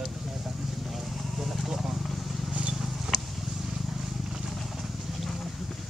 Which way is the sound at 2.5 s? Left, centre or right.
Right.